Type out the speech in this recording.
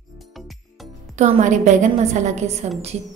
तो हमारे बैगन मसाला की सब्जी।